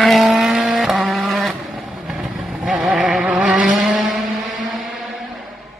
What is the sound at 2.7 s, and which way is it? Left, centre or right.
Vehicle, centre.